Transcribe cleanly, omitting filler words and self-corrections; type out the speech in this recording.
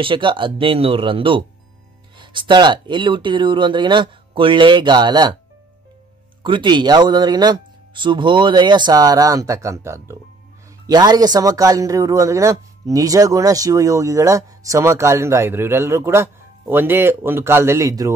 ಶಕ 1500ರಂದು. ಸ್ಥಳ ಎಲ್ಲಿ ಹುಟ್ಟಿದ್ರು ಇವರು ಅಂದ್ರೆಗಿನ ಕೊಳ್ಳೇಗಾಲ. ಕೃತಿ ಯಾವುದಂದ್ರೆಗಿನ ಶುಭೋದಯ ಸಾರ ಅಂತಕ್ಕಂಥದ್ದು. ಯಾರಿಗೆ ಸಮಕಾಲೀನರು ಇವರು ಅಂದ್ರೆಗಿನ ನಿಜಗುಣ ಶಿವಯೋಗಿಗಳ ಸಮಕಾಲೀನರಾಗಿದ್ರು. ಇವರೆಲ್ಲರೂ ಕೂಡ ಒಂದೇ ಒಂದು ಕಾಲದಲ್ಲಿ ಇದ್ರು.